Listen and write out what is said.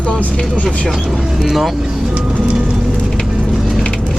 Polskiej dużo wsiadło. No.